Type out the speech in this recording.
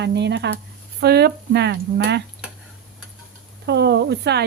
ณนี้นะคะ ฟืบน่ะเห็นไหม โธ่อุตส่าห์